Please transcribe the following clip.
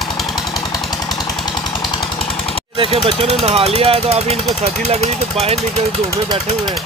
देखिए बच्चों ने नहा लिया है तो अभी इनको सर्दी लग रही है तो बाहर निकल धूप में बैठे हुए हैं।